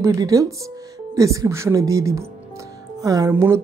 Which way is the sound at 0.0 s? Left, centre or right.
Centre.